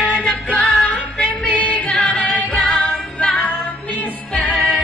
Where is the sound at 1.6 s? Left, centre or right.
Left.